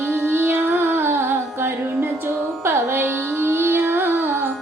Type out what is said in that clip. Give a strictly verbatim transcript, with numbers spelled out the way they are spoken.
కరుణ చూపవయ్యా.